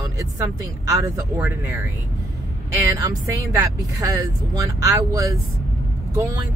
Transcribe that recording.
It's something out of the ordinary. And I'm saying that because when I was going